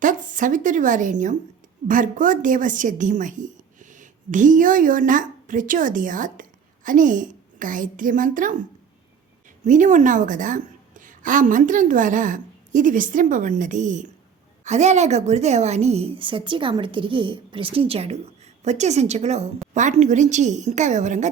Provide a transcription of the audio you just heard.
తత్ సవితుర్వరేణ్యం భర్గో దేవస్య ధీమహి ధియో యో న ప్రచోదయాత్ అనే గాయత్రి మంత్రం విని ఉన్నావు కదా. ఆ మంత్రం ద్వారా ఇది విస్తరింపబడినది. అదేలాగా గురుదేవా అని సత్యకాముడు తిరిగి ప్రశ్నించాడు. వచ్చే సంచికలో వాటిని గురించి ఇంకా వివరంగా.